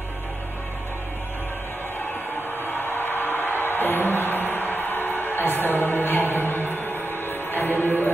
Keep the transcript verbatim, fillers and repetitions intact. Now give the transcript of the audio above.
Then I saw a new heaven and a new